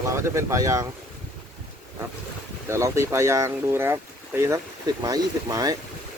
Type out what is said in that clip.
เราก็จะเป็นปลายาง ครับ เดี๋ยวลองตีปลายางดูนะครับ ตีสัก10ไม้20ไม้